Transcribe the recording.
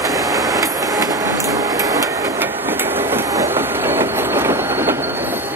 (no speech)